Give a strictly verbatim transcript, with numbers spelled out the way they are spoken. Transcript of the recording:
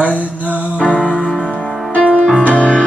Right now.